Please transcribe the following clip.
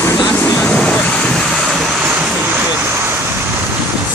Last thing I can put.